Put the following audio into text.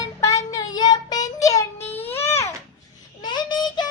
ปันหนูอยากเป็นเดี๋ยวนี้ แม่ไม่